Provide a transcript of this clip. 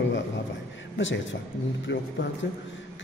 Lá vai. Mas é, de facto, muito preocupante.